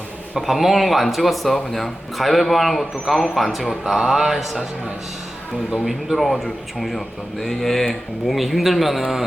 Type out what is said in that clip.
밥 먹는 거 안 찍었어. 그냥 가위바위보 하는 것도 까먹고 안 찍었다. 아이씨, 짜증나 씨. 오늘 너무 힘들어가지고 또 정신없어. 근데 이게 몸이 힘들면은.